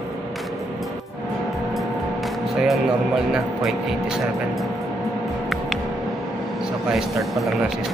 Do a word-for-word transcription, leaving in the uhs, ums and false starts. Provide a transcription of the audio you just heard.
So yan, normal na, zero point eight seven. So kaya start pa lang ng system.